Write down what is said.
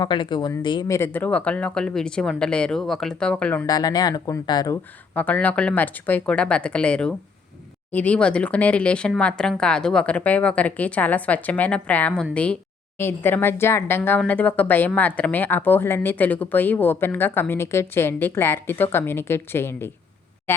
ఒకరికి ఉంది. మీరిద్దరూ ఒకరినొకరు విడిచి ఉండలేరు. ఒకరితో ఒకరు ఉండాలనే అనుకుంటారు. ఒకరినొకరు మర్చిపోయి కూడా బతకలేరు. ఇది వదులుకునే రిలేషన్ మాత్రం కాదు. ఒకరిపై ఒకరికి చాలా స్వచ్ఛమైన ప్రేమ ఉంది. మీ ఇద్దరి మధ్య అడ్డంగా ఉన్నది ఒక భయం మాత్రమే. అపోహలన్నీ తొలగిపోయి ఓపెన్గా కమ్యూనికేట్ చేయండి. క్లారిటీతో కమ్యూనికేట్ చేయండి.